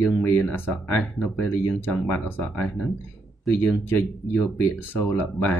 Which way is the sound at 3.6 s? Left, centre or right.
Left.